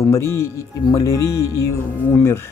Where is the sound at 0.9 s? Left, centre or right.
Left.